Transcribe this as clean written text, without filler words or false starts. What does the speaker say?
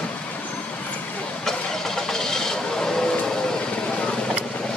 (no speech)